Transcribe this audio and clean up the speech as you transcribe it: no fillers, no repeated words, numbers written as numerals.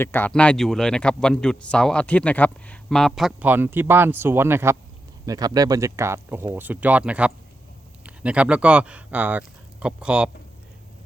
ยากาศน่าอยู่เลยนะครับ วันหยุดเสาร์อาทิตย์นะครับ มาพักผ่อนที่บ้านสวนนะครับ ได้บรรยากาศโอ้โหสุดยอดนะครับ แล้วก็ ขอบขอบ